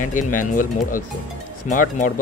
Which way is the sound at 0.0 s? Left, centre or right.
Left.